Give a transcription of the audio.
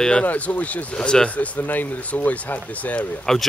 No, it's always just it's the name that it's always had, this area. Oh,